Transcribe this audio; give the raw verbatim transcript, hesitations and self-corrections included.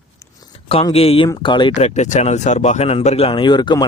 காங்கேயம் காலை tractor channel சார்பாக நண்பர்கள் அனைவருக்கும்.